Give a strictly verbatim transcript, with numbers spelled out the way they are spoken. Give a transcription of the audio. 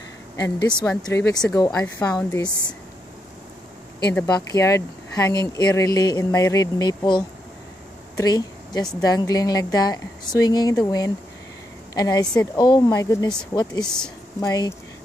And this one, three weeks ago, I found this in the backyard, hanging eerily in my red maple tree, just dangling like that, swinging in the wind. And I said, oh my goodness, what is my